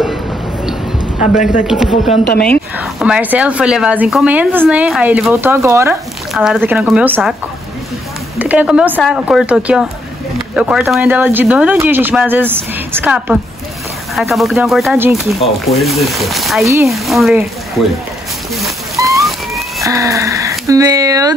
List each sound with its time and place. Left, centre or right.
1.2 s speech: left
2.3 s speech: centre
8.4 s speech: centre
18.9 s rain: centre
19.2 s a sound: centre
19.9 s speech: centre